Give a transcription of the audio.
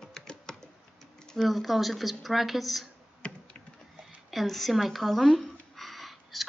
We'll close it with brackets and semicolon.